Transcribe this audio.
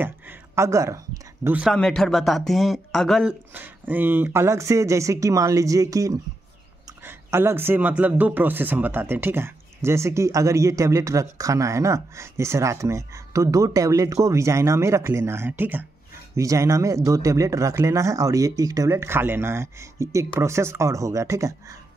अगर दूसरा मेथड बताते हैं, अगर अलग से, जैसे कि मान लीजिए कि अलग से मतलब दो प्रोसेस हम बताते हैं, ठीक है। जैसे कि अगर ये टैबलेट खाना है ना जैसे रात में, तो दो टैबलेट को विजाइना में रख लेना है, ठीक है। विजाइना में दो टैबलेट रख लेना है और ये एक टैबलेट खा लेना है, एक प्रोसेस और हो गया, ठीक है।